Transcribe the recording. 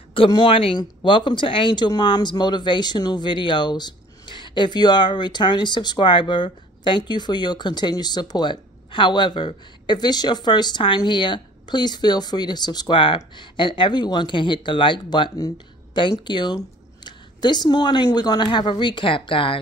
Good morning. Welcome to Angel Mom's Motivational Videos. If you are a returning subscriber, thank you for your continued support. However, if it's your first time here, please feel free to subscribe and everyone can hit the like button. Thank you. This morning, we're going to have a recap, guys.